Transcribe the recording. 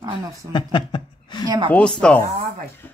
A no w sumie to. Nie ma. Pusto. Dawaj.